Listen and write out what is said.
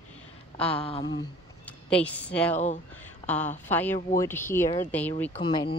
They sell firewood here. They recommend